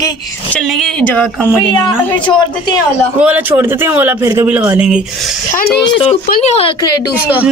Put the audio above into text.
चलने की जगह कम हो जाएगी ना। फिर छोड़ देते हैं वाला, वो वाला छोड़ देते हैं, वो वाला फिर कभी लगा लेंगे। हाँ, नहीं, इसके ऊपर नहीं वाला क्रेट दूसरा।